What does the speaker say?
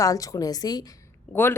కాల్చుకునేసి gold.